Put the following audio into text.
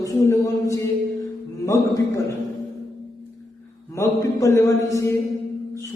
શું લેવાનું છે? મગ પીપલ. મગ પીપલ લેવાની છે.